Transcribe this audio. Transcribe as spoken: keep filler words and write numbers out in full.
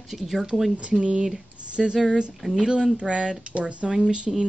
You're going to need scissors, a needle and thread, or a sewing machine.